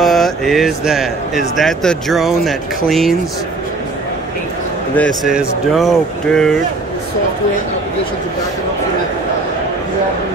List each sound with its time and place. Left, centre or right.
0.0 s speech: centre
5.3 s speech: centre